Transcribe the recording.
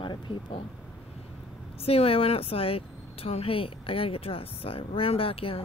Lot of people. So anyway, I went outside, told him, hey, I gotta get dressed. So I ran back in.